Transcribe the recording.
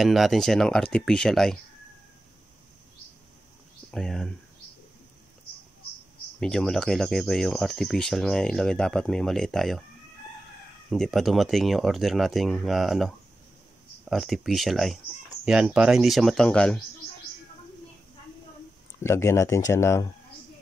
Natin siya ng artificial eye. Ayan. Medyo malaki-laki pa yung artificial nga ilagay, dapat may maliit tayo. Hindi pa dumating yung order nating artificial eye. Yan, para hindi siya matanggal, lagyan natin siya ng